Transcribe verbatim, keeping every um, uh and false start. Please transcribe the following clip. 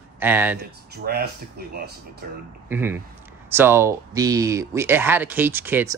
And it's drastically less of a turd. Mm-hmm. So the we it had a cage kit.